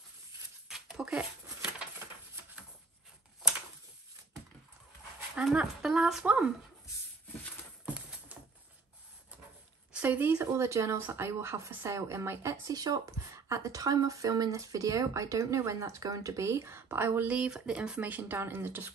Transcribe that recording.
Pocket. And that's the last one. So these are all the journals that I will have for sale in my Etsy shop. At the time of filming this video, I don't know when that's going to be, but I will leave the information down in the description.